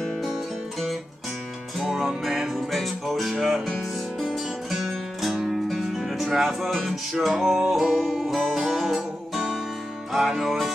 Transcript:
For a man who makes potions in a traveling show. I know it's